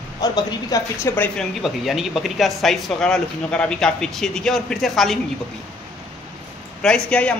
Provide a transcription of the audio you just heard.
और बकरी भी काफ़ी अच्छे बड़े फ्रेम की बकरी, यानी कि बकरी का साइज़ वगैरह लुकिंग वगैरह भी काफ़ी अच्छी दिखी और फिर से खाली होंगी बकरी। प्राइस क्या है?